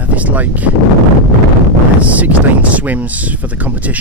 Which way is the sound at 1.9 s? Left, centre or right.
Right.